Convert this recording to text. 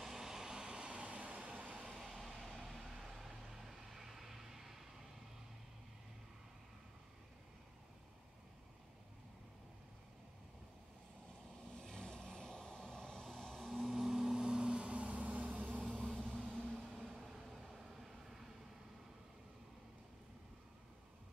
(no speech)